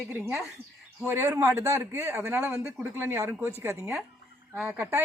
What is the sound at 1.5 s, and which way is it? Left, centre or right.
A man's voice, right.